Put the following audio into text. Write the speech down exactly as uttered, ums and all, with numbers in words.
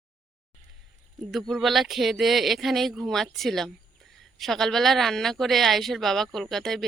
দুপুরবেলা খেয়ে দিয়ে এখানেই ঘুমাচ্ছিলাম। সকালবেলা রান্না করে আয়ুষের বাবা কলকাতায়।